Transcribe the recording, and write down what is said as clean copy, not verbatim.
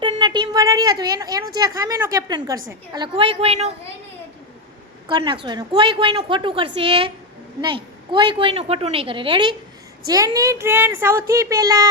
કેપ્ટનના ટીમવાળા રહ્યા તો એનું જે ખામેનો કેપ્ટન કરશે. એટલે કોઈ કોઈનું કરી નાખશો એનું, કોઈ કોઈનું ખોટું કરશે નહીં, કોઈ કોઈનું ખોટું નહીં કરે. રેડી? જેની ટ્રેન સૌથી પહેલાં.